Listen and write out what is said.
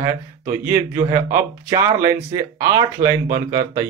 है। तो ये जो है अब 4 लाइन से 8 लाइन बनकर तैयार।